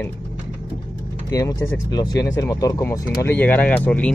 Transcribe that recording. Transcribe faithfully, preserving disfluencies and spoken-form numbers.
Tiene muchas explosiones el motor, como si no le llegara gasolina.